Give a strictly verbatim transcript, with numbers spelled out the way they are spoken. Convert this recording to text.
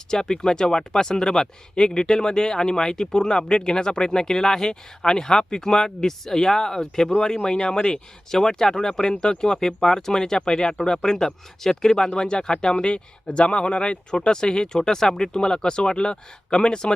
च्या पीक विम्याच्या वाटपासंदर्भात एक डिटेलमध्ये आणि माहितीपूर्ण अपडेट घेण्याचा प्रयत्न केलेला आहे. आणि हा पीक विमा डिस या फेब्रुवारी महिन्यामध्ये शेवटच्या आठवड्यापर्यंत किंवा फे मार्च महिन्याच्या पहिल्या आठवड्यापर्यंत शेतकरी बांधवांच्या खात्यामध्ये जमा होणार आहे. छोटंसं हे छोटंसं अपडेट तुम्हाला कसं वाटलं कमेंट्समध्ये.